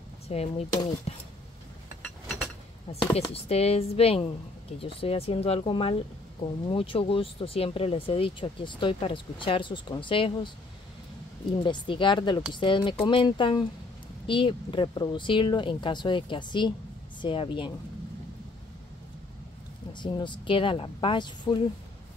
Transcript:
Se ve muy bonita. Así que si ustedes ven que yo estoy haciendo algo mal, con mucho gusto siempre les he dicho, aquí estoy para escuchar sus consejos, investigar de lo que ustedes me comentan y reproducirlo en caso de que así sea bien. Así nos queda la Bashful.